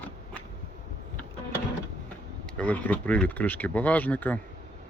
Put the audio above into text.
Електропривід кришки багажника.